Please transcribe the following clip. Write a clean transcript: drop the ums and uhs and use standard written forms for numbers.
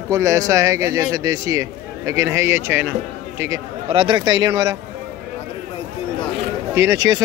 बिल्कुल ऐसा है कि जैसे देसी है, लेकिन है ये चाइना, ठीक है। और अदरक थाईलैंड वाला 300 600।